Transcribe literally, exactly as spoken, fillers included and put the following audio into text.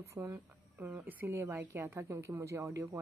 Phone इसीलिए bye किया था क्योंकि मुझे ऑडियो।